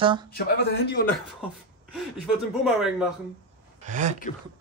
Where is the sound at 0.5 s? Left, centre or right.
Left.